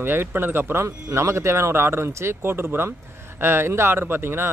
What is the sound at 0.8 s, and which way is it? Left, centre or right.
Speech, right.